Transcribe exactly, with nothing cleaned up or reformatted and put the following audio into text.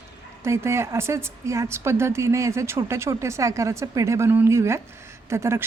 तर इथे असेच याच पद्धतीने याचे छोटे छोटेसे आकाराचे पेढे बनवून घेऊयात. तर आता.